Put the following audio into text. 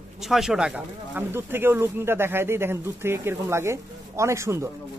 600 টাকা। আমি দূর থেকেও লুকিংটা দেখাই দিই, দেখেন দূর থেকে কিরকম লাগে, অনেক সুন্দর।